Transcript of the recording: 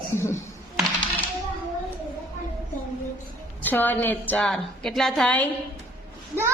6 ને 4 કેટલા થાય?